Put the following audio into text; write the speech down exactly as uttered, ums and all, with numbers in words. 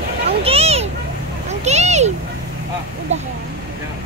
Angki, Angki. Ah. Udah ya. Ya.